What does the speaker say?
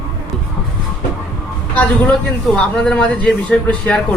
কাজগুলো কিন্তু আপনাদের মাঝে যে বিষয়গুলো শেয়ার।